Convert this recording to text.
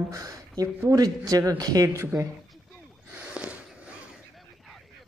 ये पूरी जगह घेर चुके हैं।